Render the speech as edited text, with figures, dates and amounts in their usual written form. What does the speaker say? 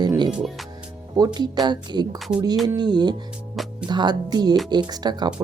নেব। পটিটাকে ঘুরিয়ে নিয়ে ধার দিয়ে এক্সট্রা কাপড়।